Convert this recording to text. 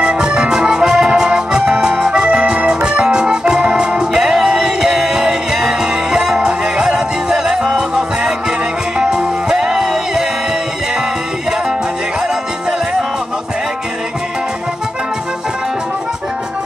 Yeah, yeah, yeah, yeah. Al llegar a Sincelejo no se quieren ir. Yeah, yeah, yeah, yeah. Al llegar a Sincelejo no se quieren ir.